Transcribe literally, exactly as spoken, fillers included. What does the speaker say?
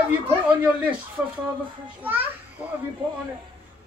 Have you put on your list for Father Christmas? What have you put on it?